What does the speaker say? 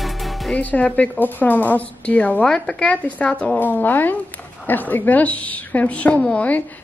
Deze heb ik opgenomen als DIY pakket. Die staat al online. Echt, ik vind hem zo mooi.